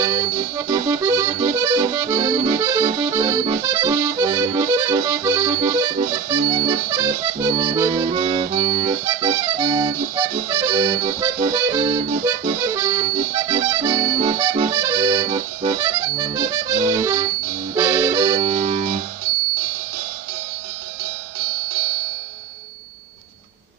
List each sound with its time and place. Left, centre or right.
0.0 s accordion: centre
18.4 s music: right